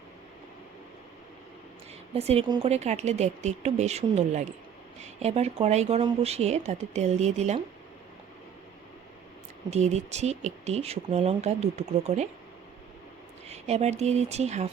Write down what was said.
বাস এরকম করে কাটলে দেখতে একটু বেশ সুন্দর লাগে। এবার কড়াই গরম বসিয়ে তাতে তেল দিয়ে দিলাম। দিয়ে দিচ্ছি একটি শুকনো লঙ্কা দু টুকরো করে। এবার দিয়ে দিচ্ছি হাফ